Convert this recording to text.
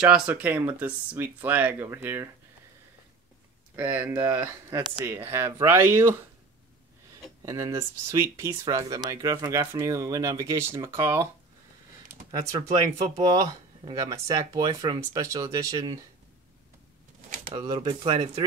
Also came with this sweet flag over here. And let's see, I have Ryu, and then this sweet peace frog that my girlfriend got for me when we went on vacation to McCall. That's for playing football. I got my Sackboy from Special Edition of LittleBigPlanet 3.